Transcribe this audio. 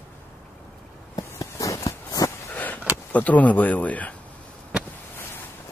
Патроны боевые.